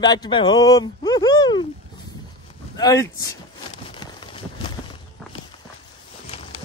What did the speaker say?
Back to my home. Woohoo!